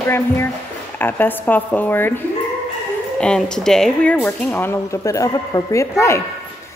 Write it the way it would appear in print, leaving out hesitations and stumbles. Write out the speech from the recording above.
Program here at Best Paw Forward, and today we are working on a little bit of appropriate play.